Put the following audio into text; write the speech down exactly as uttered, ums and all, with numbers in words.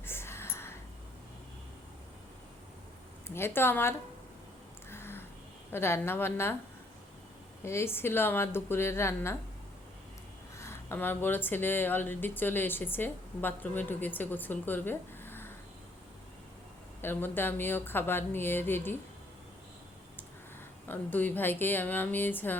এই তো আমার রান্না বান্না, এই ছিল আমার দুপুরের রান্না। আমার বড় ছেলে অলরেডি চলে এসেছে, বাথরুমে ঢুকেছে, গোসল করবে। এর মধ্যে আমিও খাবার নিয়ে রেডি। দুই ভাইকেই আমি আমি।